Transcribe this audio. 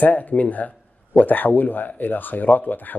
منها وتحولها إلى خيرات.